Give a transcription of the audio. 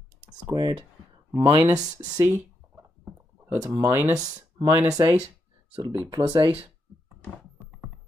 Squared minus c. So it's minus minus 8, so it'll be plus 8.